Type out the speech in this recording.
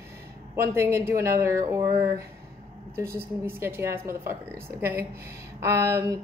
one thing and do another, or there's just gonna be sketchy ass motherfuckers, okay?